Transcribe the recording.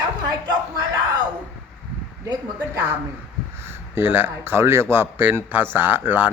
เอาพายจกมาเล่า เด็กมันก็ตามนี่ นี่แหละเขาเรียกว่าเป็นภาษาลาน